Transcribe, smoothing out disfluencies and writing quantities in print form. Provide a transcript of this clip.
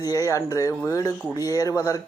அன்று வீடு குடியேறுவதற்கு.